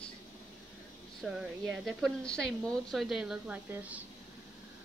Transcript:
So yeah, they're put in the same mold, so they look like this.